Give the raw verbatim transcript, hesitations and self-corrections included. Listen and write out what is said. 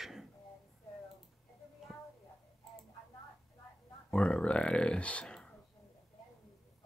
Wherever that is.